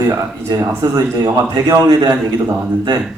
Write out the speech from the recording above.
이제 앞서서 이제 영화 배경에 대한 얘기도 나왔는데.